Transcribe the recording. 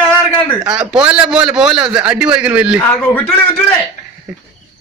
പോലെ പോലെ പോലെ അടി പോയിക്കണ് വലിയ. കുറ്റൂലേ കുറ്റൂലേ.